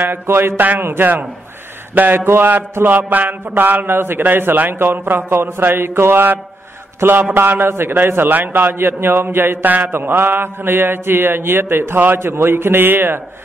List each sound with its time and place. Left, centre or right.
0.0 s a man's voice: right
2.2 s a man's voice: right
9.7 s a man's voice: right